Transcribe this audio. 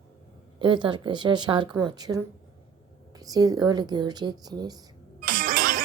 Evet arkadaşlar, şarkımı açıyorum. Siz öyle göreceksiniz.